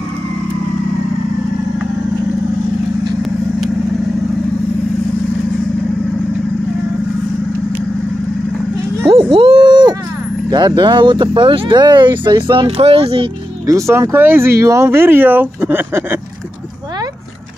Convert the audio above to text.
Woo woo! Got done with the first day. Say something crazy. Do something crazy. You on video. What?